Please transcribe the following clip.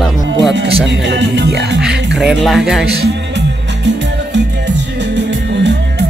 Membuat kesannya lebih ya keren lah guys.